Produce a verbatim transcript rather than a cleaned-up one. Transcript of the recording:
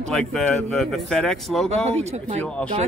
Like the, the, the FedEx logo. If you'll, I'll show.